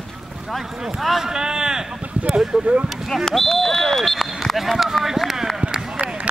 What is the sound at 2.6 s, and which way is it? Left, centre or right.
Speech, right.